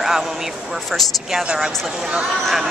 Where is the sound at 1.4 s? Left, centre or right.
Centre.